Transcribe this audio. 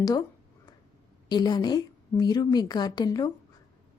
ఇలానే మీరు మీ గార్డెన్లో.